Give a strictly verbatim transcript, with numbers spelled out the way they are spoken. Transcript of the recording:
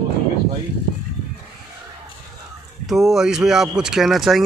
तो हरीश भाई, आप कुछ कहना चाहेंगे?